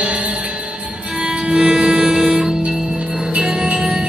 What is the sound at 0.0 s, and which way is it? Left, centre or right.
Music, right.